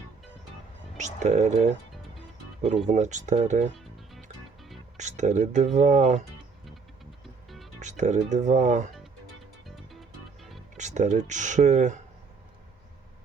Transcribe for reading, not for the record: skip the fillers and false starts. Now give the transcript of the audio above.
4, równe 4, 4, 2, 4, 2, 4, 3.